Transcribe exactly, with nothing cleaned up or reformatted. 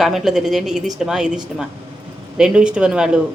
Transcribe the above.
కామెంట్లో తెలియజేయండి. ఇది ఇష్టమా, ఇది ఇష్టమా? రెండు ఇష్టమని వాళ్ళు.